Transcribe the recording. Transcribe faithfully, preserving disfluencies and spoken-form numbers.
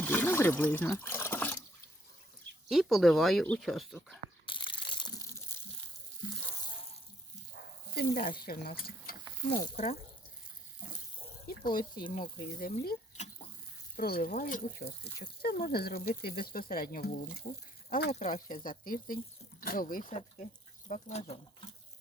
Ну, приблизно. І поливаю участок. Земля ще в нас мокра. І по цій мокрій землі проливаю участочок. Це можна зробити безпосередньо в лунку, але краще за тиждень до висадки баклажан.